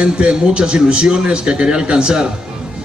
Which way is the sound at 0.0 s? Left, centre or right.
Right.